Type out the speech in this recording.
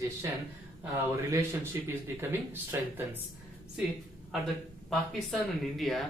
Our relationship is becoming strengthens. See, at the Pakistan and India.